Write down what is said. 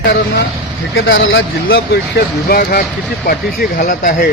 ठेकेदाराला जिल्हा परिषद विभाग हा किती पाठीशी घालत आहे.